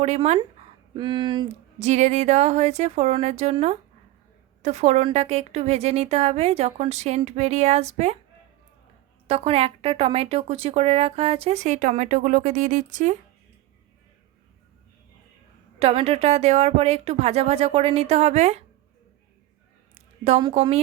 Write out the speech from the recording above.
পরিমাণ জিরে দিয়ে দেওয়া হয়েছে ফোড়নের জন্য। তো ফোড়নটাকে একটু ভেজে নিতে হবে। যখন সেন্ট বেরিয়ে আসবে তখন একটা টমেটো কুচি করে রাখা আছে, সেই টমেটোগুলোকে দিয়ে দিচ্ছি। টমেটোটা দেওয়ার পরে একটু ভাজা ভাজা করে নিতে হবে, দম কমিয়ে।